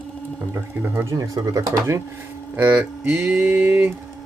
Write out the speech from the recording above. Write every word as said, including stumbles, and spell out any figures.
Dobra, chwilę chodzi, niech sobie tak chodzi. E, I.